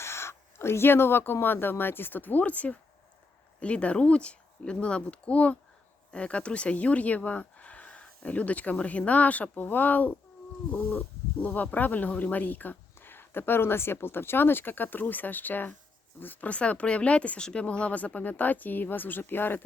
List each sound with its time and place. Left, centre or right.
0.0 s speech: left
11.3 s speech: left